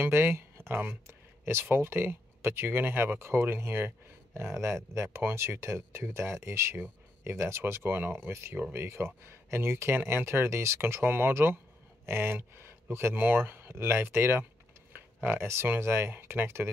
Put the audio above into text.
Bay is faulty, but you're going to have a code in here that points you to that issue if that's what's going on with your vehicle. And you can enter this control module and look at more live data. As soon as I connect to this.